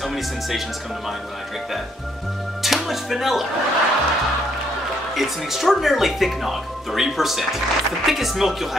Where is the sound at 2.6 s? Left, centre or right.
Centre.